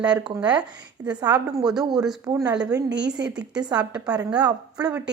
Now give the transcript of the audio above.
இருக்குங்க. இதை சாப்பிடும்போது ஒரு ஸ்பூன் அளவு நெய் சேர்த்துக்கிட்டு சாப்பிட்டு பாருங்கள், அவ்வளவு.